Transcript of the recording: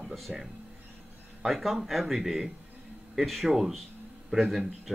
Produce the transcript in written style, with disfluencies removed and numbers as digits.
The same. I come every day. It shows present.